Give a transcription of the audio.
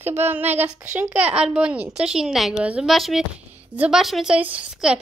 Chyba mega skrzynkę albo nie, coś innego. Zobaczmy, co jest w sklepie.